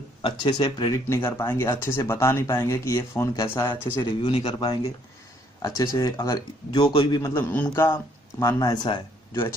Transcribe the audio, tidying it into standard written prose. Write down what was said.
अच्छे से प्रेडिक्ट नहीं कर पाएंगे, अच्छे से बता नहीं पाएंगे कि ये फ़ोन कैसा है, अच्छे से रिव्यू नहीं कर पाएंगे अच्छे से। अगर जो कोई भी मतलब उनका मानना ऐसा है जो।